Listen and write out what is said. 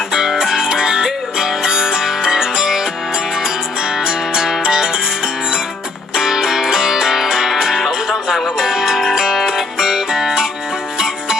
ขอบคุณท่องคำครับผม